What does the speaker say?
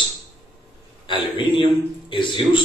Aluminium is used.